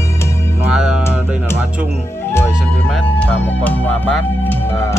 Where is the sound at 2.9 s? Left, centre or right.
Centre.